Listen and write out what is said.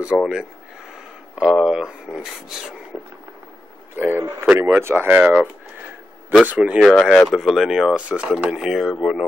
On it, and pretty much I have this one here. I have the Velineon system in here with no